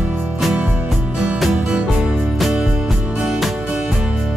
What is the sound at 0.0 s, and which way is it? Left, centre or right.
Music, centre.